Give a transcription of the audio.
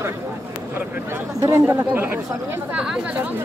برنجل.